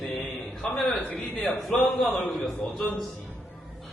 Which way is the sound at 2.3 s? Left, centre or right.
Centre.